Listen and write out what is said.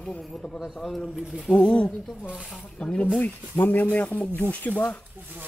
Pupunta pa tayo sa kanilang building. Oo. Dito, makakatakot. Tangina boy, mamaya-maya ka mag-juice ba?